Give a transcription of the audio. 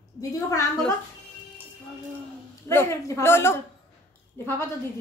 दीदी को प्रणाम बोलो। लो लो लो। लिफाफा तो दीदी।